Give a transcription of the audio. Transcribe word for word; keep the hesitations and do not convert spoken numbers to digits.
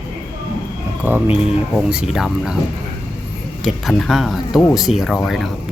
แล้วก็มีองค์สีดำนะครับ เจ็ดพันห้าร้อย ตู้ สี่ร้อย นะครับ